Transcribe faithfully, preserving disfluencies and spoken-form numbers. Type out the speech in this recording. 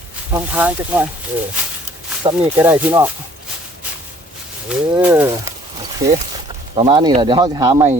พังๆจักหน่อยเออ ซ้ำนี่ก็ได้พี่น้อง เออโอเค ประมาณนี้แหละเดี๋ยวเราจะหาไม้